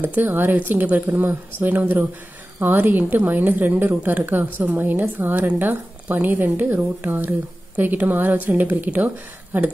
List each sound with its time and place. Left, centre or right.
0.0 s a woman's voice: right